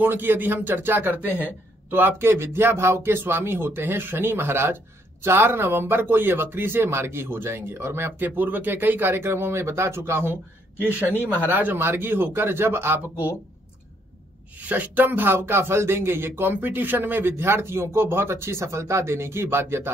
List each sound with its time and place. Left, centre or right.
0.0 s speech: right
11.4 s speech: right
13.1 s speech: left
14.6 s speech: right